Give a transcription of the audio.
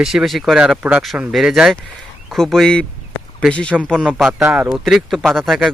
বেশি বেশি করে আরও প্রোডাকশন বেড়ে যায়। খুবই বেশি সম্পন্ন পাতা আর অতিরিক্ত পাতা থাকা।